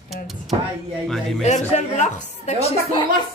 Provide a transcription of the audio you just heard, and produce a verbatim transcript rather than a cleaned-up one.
ما عندي ما يسأل. الرجال بلا خص داكشي. داك الله.